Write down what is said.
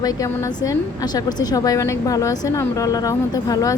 সবাই কেমন আছেন? আশা করছি সবাই অনেক ভালো আছেন। আমরা আল্লাহর রহমতে ভালো আছি।